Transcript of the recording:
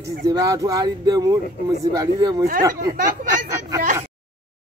Ze batwaliddemu muzibalire. Bakubaze dda.